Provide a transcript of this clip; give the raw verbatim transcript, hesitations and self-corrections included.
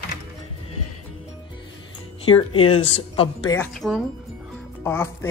Here is a bathroom off